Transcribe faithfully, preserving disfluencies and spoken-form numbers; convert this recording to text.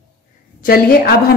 चलिए अब हम।